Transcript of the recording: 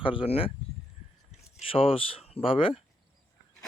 জন্যে সহজভাবে।